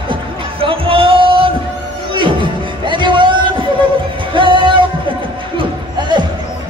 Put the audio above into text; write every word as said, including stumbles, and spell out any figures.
Someone! Anyone? Help!